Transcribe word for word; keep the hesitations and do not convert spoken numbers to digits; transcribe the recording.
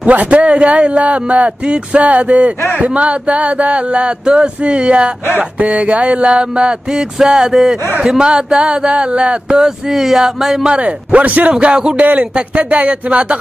Wax teegay lama tiigsaade, timaadaada la toosiya. Wax teegay lama tiigsaade, timaadaada la toosiya. May mare. War shiribka ha ku dheelin, tagtadaaya timaada.